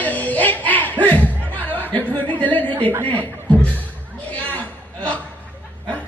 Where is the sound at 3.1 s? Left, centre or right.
Centre.